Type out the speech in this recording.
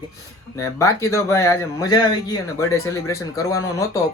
ને બાકી તો ભાઈ આજે મજા આવી ગઈ અને બર્થડે સેલિબ્રેશન કરવાનો નહોતો.